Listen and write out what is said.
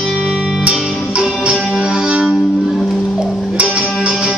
(no speech)